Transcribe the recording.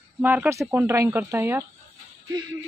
Marker से कौन drawing करता है यार।